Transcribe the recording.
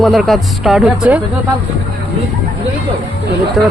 বাঁধার কাজ স্টার্ট হচ্ছে, দেখতে।